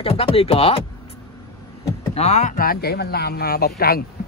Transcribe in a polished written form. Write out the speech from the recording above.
Trong tắp ly cửa. Đó, rồi anh chị mình làm bọc trần.